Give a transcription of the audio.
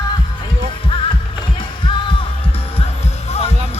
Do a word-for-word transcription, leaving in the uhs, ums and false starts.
ฟังลำ